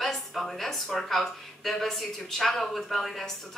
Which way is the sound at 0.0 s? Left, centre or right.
Centre.